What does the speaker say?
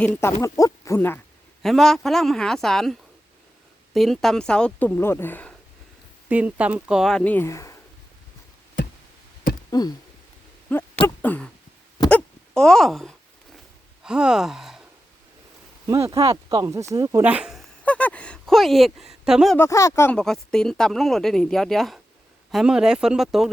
ตีนตำกันอุดพุ่นน่ะ เห็นบ่พลังมหาศาล ตีนตำเสาตุ่มโลด ตีนตำกออันนี้ อึ๊บ อึ๊บโอ้ ฮ่า เมื่อคาดกล่องซื้อๆพุ่นนะ คุยอีกถ้ามือบ่คาดกล่องบอกว่าตีนตำลงรถได้นี่เดี๋ยวเดี๋ยว ให้มือใดฝนบ่ตก